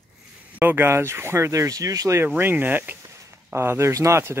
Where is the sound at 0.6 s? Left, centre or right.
Right.